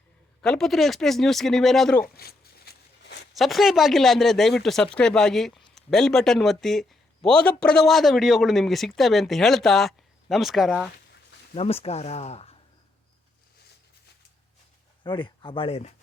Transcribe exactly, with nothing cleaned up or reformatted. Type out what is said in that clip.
ಕಲ್ಪತರು express ನ್ಯೂಸ್ಗೆ ನೀವೇನಾದರೂ subscribe ಆಗಿಲ್ಲ ಅಂದರೆ ದಯವಿಟ್ಟು ಸಬ್ಸ್ಕ್ರೈಬ್ ಆಗಿ, ಬೆಲ್ ಬಟನ್ ಒತ್ತಿ. ಬೋಧಪ್ರದವಾದ ವಿಡಿಯೋಗಳು ನಿಮಗೆ ಸಿಗ್ತವೆ ಅಂತ ಹೇಳ್ತಾ ನಮಸ್ಕಾರ, ನಮಸ್ಕಾರ. ನೋಡಿ ಆ ಬಾಳೆಹಣ್ಣು.